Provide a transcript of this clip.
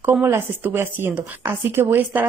cómo las estuve haciendo. Así que voy a estar